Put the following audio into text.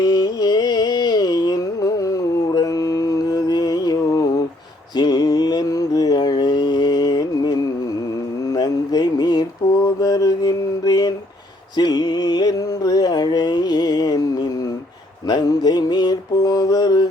நீயே இன்னும் உறங்குதியோ? சில்லென்று அழையேன் மின் நங்கை மீர் போதருகின்றேன். சில்லென்று அழையேன் மின் நங்கை மீர் போதரு.